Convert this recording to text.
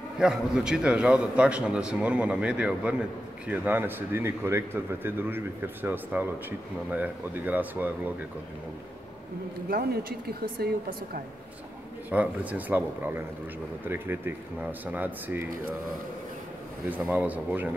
Ja, odločitev je žal takšna, da se moramo na medije obrniti, ki je danes edini korektor v tej družbi, ker vse ostalo očitno ne odigra svoje vloge, kot bi mogli. Glavni očitki HSE-ju pa so kaj? Predvsem slabo upravljanje družbe v 3 letih na sanaciji, res da malo zavožene.